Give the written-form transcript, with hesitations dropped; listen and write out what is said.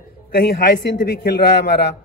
कहीं हाइसिंथ भी खिल रहा है हमारा।